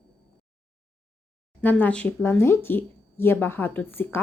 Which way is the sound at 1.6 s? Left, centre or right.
Centre.